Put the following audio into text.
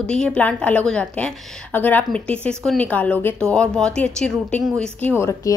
ही ये प्लांट अलग हो जाते हैं अगर आप मिट्टी से इसको निकालोगे तो। और बहुत ही अच्छी रूटिंग इसकी हो रखी है।